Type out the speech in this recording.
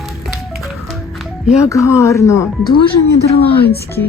Як гарно, дуже нідерландський.